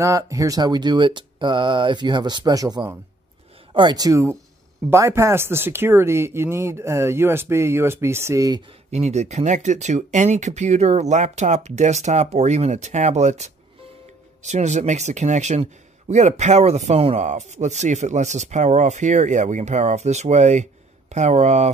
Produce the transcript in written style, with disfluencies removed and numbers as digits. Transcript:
Not, here's how we do it if you have a special phone. All right, to bypass the security, you need a USB, USB-C. You need to connect it to any computer, laptop, desktop, or even a tablet. As soon as it makes the connection, we got to power the phone off. Let's see if it lets us power off here. Yeah, we can power off this way. Power off.